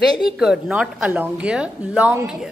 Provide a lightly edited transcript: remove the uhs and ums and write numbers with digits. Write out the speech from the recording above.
Very good. Not a long ear, long ear.